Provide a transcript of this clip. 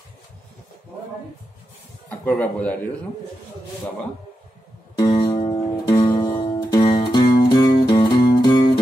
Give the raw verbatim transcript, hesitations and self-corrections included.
আকৌ এবাৰ বজাই দিছোঁ, চাবা।